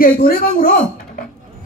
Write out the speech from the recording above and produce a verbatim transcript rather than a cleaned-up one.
노래방으로.